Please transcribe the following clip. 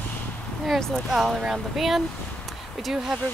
There's a look all around the van. We do have a